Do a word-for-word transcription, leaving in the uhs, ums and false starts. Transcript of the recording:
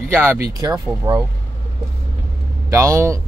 You gotta be careful, bro. Don't.